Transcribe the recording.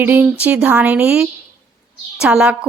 పీడించి దానిని చలకు.